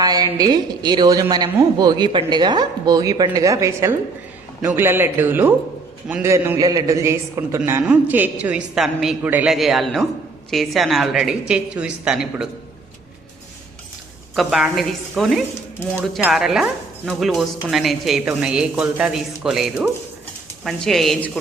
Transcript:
Hi అండి, ఈరోజు మనము భోగి పండుగ స్పెషల్ నువ్వుల లడ్డూలు. ముందుగా నువ్వుల లడ్డూలు చేసుకుంటున్నాను. చేసి చూపిస్తాను మీకు కూడా ఎలా చేయాలనో. చేశాను ఆల్రెడీ, చేసి చూపిస్తాను. ఇప్పుడు ఒక బాండి తీసుకొని 3 చారల నువ్వులు పోసుకున్నాను. నేను చేతితో ఉన్న ఏ కొలత తీసుకోలేదు. మంచిగా వేయించుకుంటున్నాను.